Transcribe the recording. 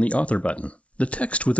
The Author button. The text with